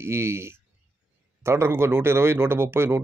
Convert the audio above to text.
ఈ థర్డ్ రకం 120, 130,